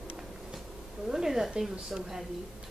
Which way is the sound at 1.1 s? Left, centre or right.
Centre.